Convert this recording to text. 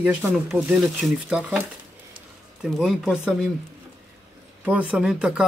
יש לנו פה דלת שנפתחת. אתם רואים, פה שמים את הקו.